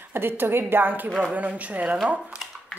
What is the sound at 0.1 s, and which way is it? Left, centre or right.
Speech, right.